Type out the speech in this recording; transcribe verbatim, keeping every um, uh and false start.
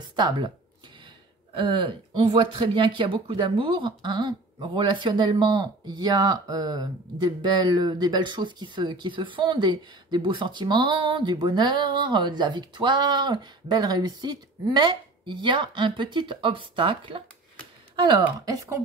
Stable. Euh, on voit très bien qu'il y a beaucoup d'amour, hein. Relationnellement, il y a euh, des belles, des belles choses qui se, qui se font, des, des beaux sentiments, du bonheur, euh, de la victoire, belle réussite, mais il y a un petit obstacle. Alors, est-ce qu'on